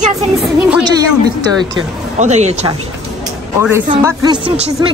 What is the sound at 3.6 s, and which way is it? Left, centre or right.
Speech, centre.